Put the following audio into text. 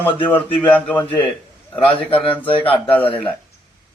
मध्यवर्ती बँक म्हणजे राजकारण्यांचा एक अड्डा झालेला आहे.